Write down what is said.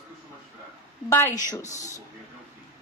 Baixos.